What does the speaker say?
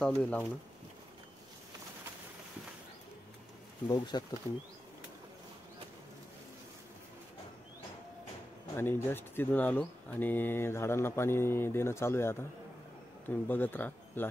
चालू आहे लावणं, बघू शकता तुम्ही. आणि जस्ट तिथून आलो आणि झाडांना पाणी देणं चालू आहे आता, तुम्ही बघत राहा.